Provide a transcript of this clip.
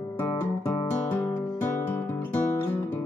(no speech)